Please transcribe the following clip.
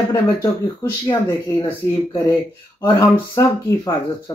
अपने बच्चों की खुशियां देखनी नसीब करे और हम सब की हिफाजत।